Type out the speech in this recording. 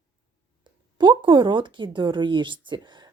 По короткій доріжці.